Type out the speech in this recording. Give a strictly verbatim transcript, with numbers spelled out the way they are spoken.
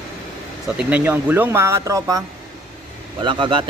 So tignan nyo ang gulong mga katropa. Walang kagat.